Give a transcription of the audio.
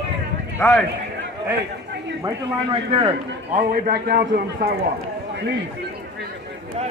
Guys, hey, make the line right there. All the way back down to the sidewalk. Please.